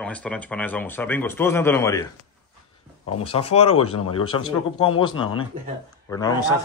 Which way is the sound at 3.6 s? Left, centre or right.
Left.